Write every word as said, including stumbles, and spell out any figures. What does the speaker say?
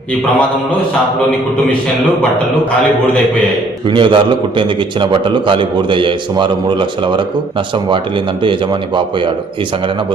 ఈ ప్రమాదంలో షాప్లోని కుట్టు మిషన్లు, బట్టలు కాలి బూడిదైపోయాయి. వినియోగదారులు కుట్టేందుకు ఇచ్చిన బట్టలు కాలి బూడిదయ్యాయి. సుమారు మూడు లక్షల వరకు నష్టం వాటిల్లిందంటూ యజమాని వాపోయాడు. ఈ సంఘటన.